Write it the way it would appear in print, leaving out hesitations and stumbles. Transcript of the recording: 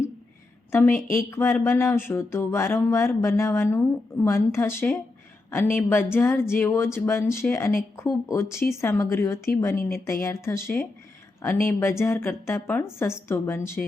તમે એકવાર બનાવશો તો વારંવાર બનાવવાનું મન થશે અને બજાર જેવો જ બનશે અને ખૂબ ઓછી સામગ્રીઓથી બનીને તૈયાર થશે અને બજાર કરતાં પણ સસ્તો બનશે.